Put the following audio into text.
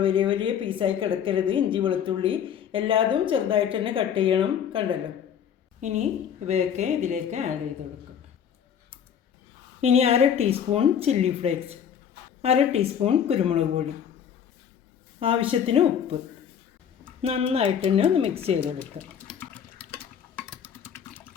വലിയ വലിയ പീസായി കിടക്കരുത്. ഇഞ്ചി വെളുത്തുള്ളി എല്ലാതും ചെറുതായിട്ട് തന്നെ കട്ട് ചെയ്യണം, കണ്ടല്ലോ. ഇനി ഇവയൊക്കെ ഇതിലേക്ക് ആഡ് ചെയ്ത് കൊടുക്കുക. ഇനി അര teaspoon chilli flakes, അര ടീസ്പൂൺ കുരുമുളക് പൊടി, ആവശ്യത്തിന് ഉപ്പ്. നന്നായിട്ട് തന്നെ ഒന്ന് മിക്സ് ചെയ്തെടുക്കുക.